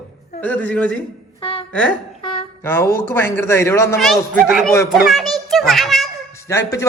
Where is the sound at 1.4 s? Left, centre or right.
Centre.